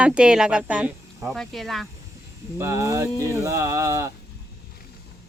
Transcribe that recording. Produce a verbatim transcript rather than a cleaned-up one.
เจแล้วกัปตัน ปลาเจลา ปลาจิลา